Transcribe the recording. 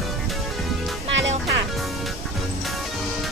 มาเร็วค่ะ